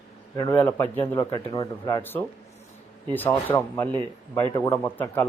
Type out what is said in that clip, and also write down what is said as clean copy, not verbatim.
2018లో కట్టినటువంటి ఫ్లాట్స్. ఈ సంవత్సరం మళ్ళీ బయట కూడా మొత్తం కలర్.